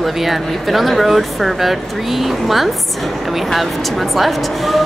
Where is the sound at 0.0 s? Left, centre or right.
Centre.